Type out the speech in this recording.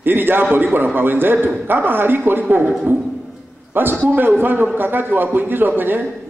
Hili jambo liko na kwa wenzetu, kama haliko liko huku, basi kumbe ufanye mkakati wa kuingizwa kwenye.